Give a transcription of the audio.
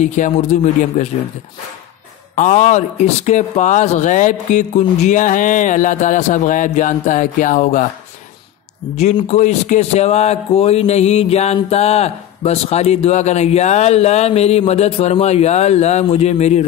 सीखे, हम उर्दू मीडियम के स्टूडेंट थे। और इसके पास गैब की कुंजियाँ हैं, अल्लाह ताला सब गैब जानता है क्या होगा, जिनको इसके सिवा कोई नहीं जानता। बस खाली दुआ करना, या अल्लाह मेरी मदद फरमा, या अल्लाह मुझे मेरी।